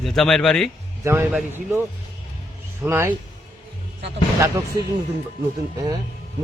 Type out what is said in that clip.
জামাইয়ের বাড়ি? জামাই বাড়ি ছিল সোনাই চাতক নতুন নতুন, হ্যাঁ।